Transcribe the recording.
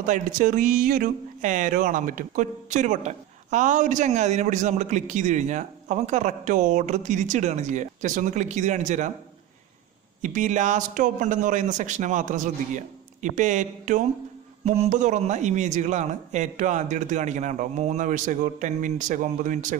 ആയിട്ട് ചെറിയൊരു ആരോ കാണാൻ പറ്റും, കൊച്ചൊരു പൊട്ടൻ. ആ ഒരു ചങ്ങാതിനെ പിടിച്ച് നമ്മൾ ക്ലിക്ക് ചെയ്ത് കഴിഞ്ഞാൽ അവൻ കറക്റ്റ് ഓർഡർ തിരിച്ചിടുകയാണ് ചെയ്യുക. ജസ്റ്റ് ഒന്ന് ക്ലിക്ക് ചെയ്ത് കാണിച്ചു തരാം. ഇപ്പോൾ ഈ ലാസ്റ്റ് ഓപ്പൺ എന്ന് പറയുന്ന സെക്ഷനെ മാത്രം ശ്രദ്ധിക്കുക. ഇപ്പോൾ ഏറ്റവും മുമ്പ് തുറന്ന ഇമേജുകളാണ് ഏറ്റവും ആദ്യം എടുത്ത് കാണിക്കണത് കണ്ടോ. 3 hours ago, 10 minutes ago, 9 minutes.